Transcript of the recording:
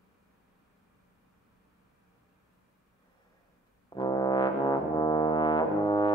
(no speech)